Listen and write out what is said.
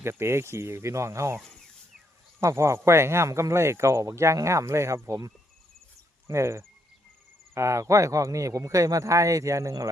กระเตะขี่พี่น้องเฮา มาพ้อควายงามกำไลเก่าบักอย่างงามเลยครับผม ควายคอกนี้ผมเคยมาถ่ายเทื่อหนึ่ง